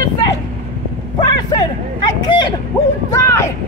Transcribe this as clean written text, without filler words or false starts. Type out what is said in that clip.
Innocent person, a kid who died.